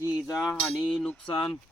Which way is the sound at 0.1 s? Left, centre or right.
Centre.